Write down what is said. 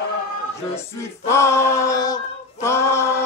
Je suis fort, fort.